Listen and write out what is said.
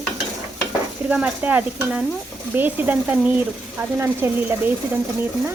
ತಿರ್ಗಾ ಮತ್ತೆ ಅದಕ್ಕೆ ನಾನು ಬೇಯಿಸಿದಂಥ ನೀರು, ಅದು ನಾನು ಚೆಲ್ಲಿಲ್ಲ, ಬೇಯಿಸಿದಂಥ ನೀರನ್ನ.